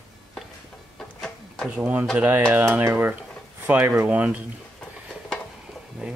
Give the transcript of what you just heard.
Because the ones that I had on there were fiber ones, and they